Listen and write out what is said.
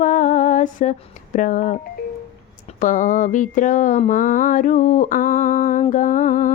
વાસ, પવિત્ર મારું આંગણ.